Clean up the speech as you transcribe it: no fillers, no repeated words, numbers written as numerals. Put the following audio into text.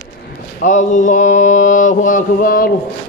الله أكبر.